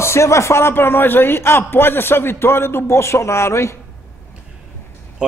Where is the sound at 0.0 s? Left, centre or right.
Left.